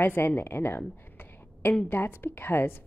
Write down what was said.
Resin in them. And that's because